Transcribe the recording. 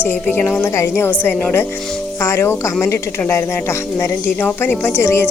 ചെയ്യിപ്പിക്കണമെന്ന് കഴിഞ്ഞ ദിവസം എന്നോട് ആരോ കമന്റ് ഇട്ടിട്ടുണ്ടായിരുന്നു കേട്ടോ. അന്നേരം ടിനോപ്പൻ ഇപ്പം ചെറിയ